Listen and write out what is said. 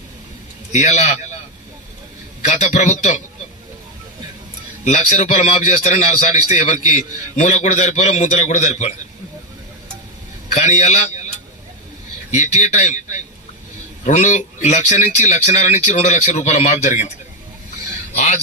ఇలా గత ప్రభుత్వం 1,00,000 రూపాయలు మాఫీ చేస్తారని 4 సార్లు ఇస్తే ఎవరికి మూలకు కూడా సరిపోలే, మూతలకు కూడా సరిపోలే. కానీ ఇలా at a time 2 లక్షల నుంచి 1.5 లక్షల నుంచి 2 లక్షల రూపాయల మాఫీ జరిగింది. ఆ.